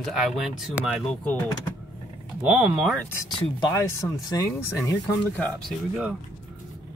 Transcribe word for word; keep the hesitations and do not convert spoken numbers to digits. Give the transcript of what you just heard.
I went to my local Walmart to buy some things, and here come the cops. Here we go.